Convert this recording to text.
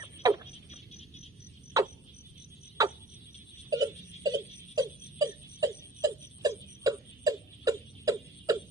(no speech)